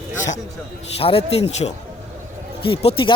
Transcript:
350। কি প্রতি?